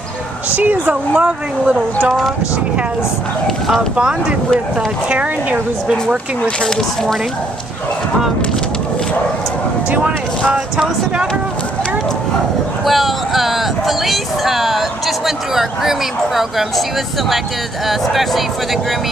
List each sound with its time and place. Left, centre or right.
0.5 s speech: right
3.9 s speech: right
9.8 s speech: right
12.8 s speech: centre
17.8 s speech: centre